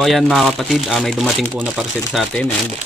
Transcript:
Ayan mga kapatid, may dumating po na parcel sa atin. Ayan,